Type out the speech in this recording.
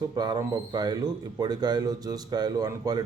ప్రారంభ కాయలు, ఈ పొడికాయలు, జ్యూస్ కాయలు, అన్క్వాలిటీ.